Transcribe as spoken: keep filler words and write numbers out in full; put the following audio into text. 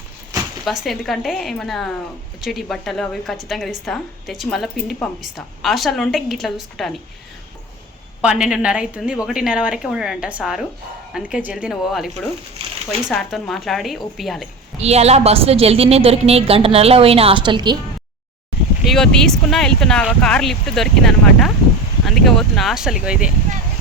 Bus ఎందుకంటే ఏమైనా వచ్చేటి బట్టలు అవి ఖచ్చితంగా తెస్తా, తెచ్చి మళ్ళీ పిండి పంపిస్తా. హాస్టల్లో ఉంటే గిట్లా చూసుకుంటాను. పన్నెండున్నర అవుతుంది, ఒకటిన్నర వరకే ఉండడంట సారు. అందుకే జల్దీన పోవాలి. ఇప్పుడు పోయి సార్తో మాట్లాడి ఒప్పియాలి. ఇవాళ బస్సులు జల్దీనే దొరికినాయి, గంటన్నరలో పోయిన హాస్టల్కి. ఇగో తీసుకున్నా, వెళ్తున్నా. కారు లిఫ్ట్ దొరికింది అనమాట, అందుకే పోతున్నా హాస్టల్. ఇగో ఇదే.